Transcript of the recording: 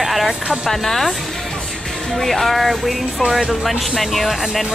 At our cabana. We are waiting for the lunch menu and then we're